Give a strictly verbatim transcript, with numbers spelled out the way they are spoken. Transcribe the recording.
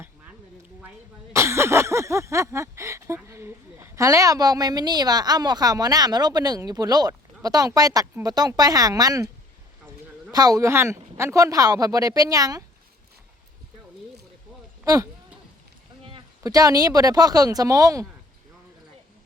หาแล้วบอกแม่มินี่ว่าเอาหมอข้าวหมอน้ำมาลงไปหนึ่งอยู่พุ่นโลดบ่ต้องไปตักบ่ต้องไปห่างมัน เผาอยู่หันอันคนเผาเพิ่นบ่ได้เป็นหยัง เออ ผู้เจ้านี้บ่ได้พ่อครึ่งสมง